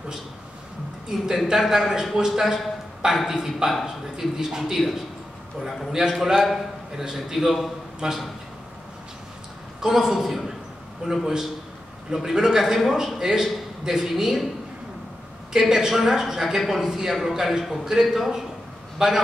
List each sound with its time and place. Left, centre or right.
1.0 s speech: centre
1.6 s a man's voice: centre
6.3 s a man's voice: centre
8.0 s a man's voice: centre
9.8 s a man's voice: centre
11.0 s a man's voice: centre
15.5 s a man's voice: centre